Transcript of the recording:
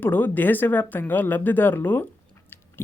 ఇప్పుడు దేశవ్యాప్తంగా లబ్ధిదారులు.